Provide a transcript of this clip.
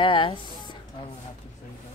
Yes. I don't have to say that.